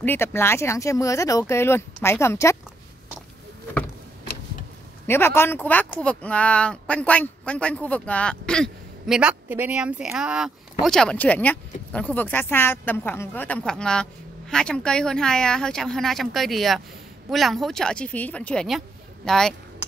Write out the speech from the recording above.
Đi tập lái che nắng che mưa rất là ok luôn, máy gầm chất. Nếu bà con cô bác khu vực quanh quanh khu vực miền Bắc thì bên em sẽ hỗ trợ vận chuyển nhé. Còn khu vực xa xa tầm khoảng 200 cây, hơn 200 cây thì vui lòng hỗ trợ chi phí vận chuyển nhé. Đấy.